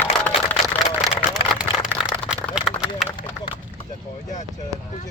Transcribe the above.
และทีนี้ครับผมก็จะขออนุญาตเชิญผู้เชี่ยว